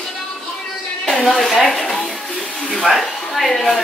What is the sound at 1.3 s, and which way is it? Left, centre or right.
Speech, centre.